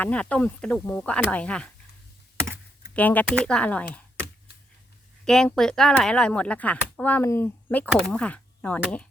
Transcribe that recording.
านค่ะ ต้มกระดูกหมูก็อร่อยค่ะ แกงกะทิก็อร่อย แกงเปื่อก็อร่อยอร่อยหมดละค่ะ เพราะว่ามันไม่ขมค่ะหน่อนี้